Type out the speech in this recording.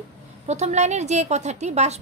প্রথম লাইনের যে কথাটি বাস।